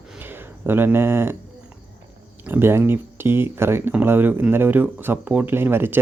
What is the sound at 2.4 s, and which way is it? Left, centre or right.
Speech, right.